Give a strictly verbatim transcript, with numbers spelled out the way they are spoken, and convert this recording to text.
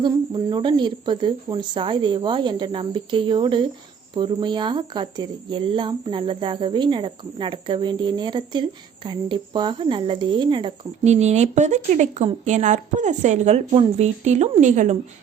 உன்னுடன் இருப்பது உன் சாய் தேவா என்ற நம்பிக்கையோடு பொறுமையாக காத்திரு. எல்லாம் நல்லதாகவே நடக்கும். நடக்க வேண்டிய நேரத்தில் கண்டிப்பாக நல்லதே நடக்கும். நீ நினைப்பது கிடைக்கும். என் அற்புத செயல்கள் உன் வீட்டிலும் நிகழும்.